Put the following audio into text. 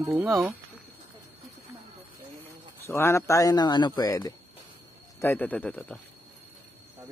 Bunga oh. So hanap tayo ng ano pwede. Ito.